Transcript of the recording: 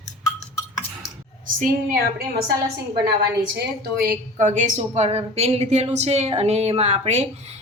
સિંગને આપણે મસાલા સિંગ બનાવવાની છે, તો એક ગેસ ઉપર પેન લીધેલું છે અને એમાં આપણે